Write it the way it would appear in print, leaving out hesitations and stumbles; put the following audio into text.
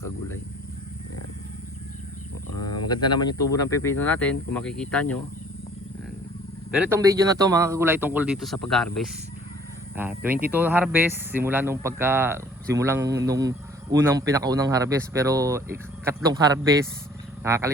Kagulay. Ayan. Maganda naman yung tubo ng pipino natin kung makikita nyo. Ayan. Pero itong video na to, mga kagulay, tungkol dito sa pag-harvest. 22 harvest simula nung unang pinakaunang harvest, pero ikatlong harvest.